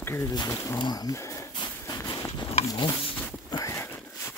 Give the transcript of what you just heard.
Located the pond. Almost.